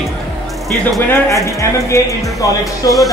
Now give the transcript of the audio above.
He is the winner at the MMK Inter College Solo.